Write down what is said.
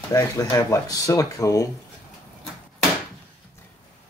They actually have like silicone.